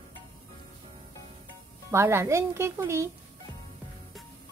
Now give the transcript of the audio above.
말하는 개구리.